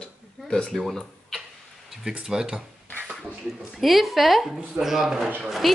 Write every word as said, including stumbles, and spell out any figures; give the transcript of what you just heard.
Da ist Leona. Die wächst weiter. Hilfe! Du musst deinen Namen reinschreiben.